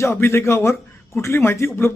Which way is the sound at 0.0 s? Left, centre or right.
Left.